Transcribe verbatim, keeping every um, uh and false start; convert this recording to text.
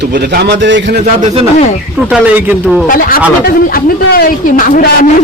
আমাদের এখানে যা দিয়েছে না, হ্যাঁ। টোটালি কিন্তু তাহলে আপনি একটা জিনিস- আপনি তো এই কি মাহুরা।